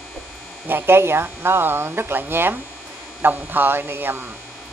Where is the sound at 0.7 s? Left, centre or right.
Right.